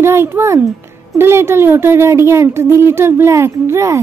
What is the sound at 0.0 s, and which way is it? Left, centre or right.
A woman's voice, right.